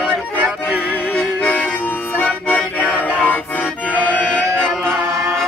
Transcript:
Только ты со мной рядом сидела.